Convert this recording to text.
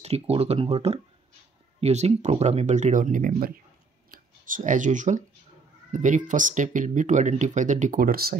3 code converter using programmable read-only memory. So as usual, the very first step will be to identify the decoder size.